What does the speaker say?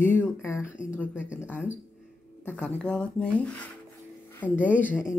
Heel erg indrukwekkend uit. Daar kan ik wel wat mee. En deze in